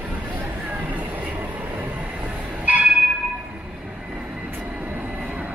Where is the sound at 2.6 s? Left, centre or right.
Right.